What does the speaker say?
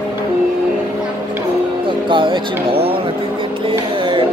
Koj kaw tsis mov no twb dleb.